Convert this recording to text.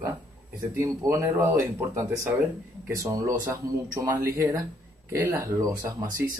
Este tipo de nervado es importante saber que son losas mucho más ligeras que las losas macizas.